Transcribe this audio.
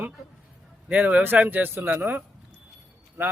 నేను వ్యవసాయం చేస్తున్నాను. నా